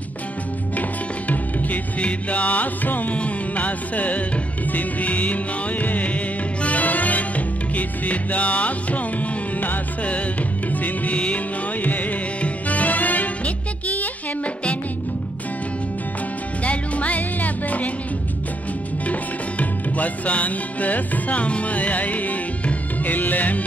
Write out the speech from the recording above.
කිසිදා සොම්නස සිඳී නොයේ, කිසිදා සොම්නස සිඳී නොයේ. නෙත ගිය හැම තැන දලු මල් අබරණ වසන්ත සමයයි එළඹ.